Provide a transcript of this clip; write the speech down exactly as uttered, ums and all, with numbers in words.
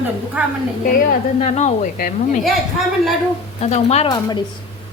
તું ખા મને. કે એવા ધંધા ન હોય કાંઈ મમ્મી. એ ખા મને લાડુ. આ તો હું મારવા મળીશ.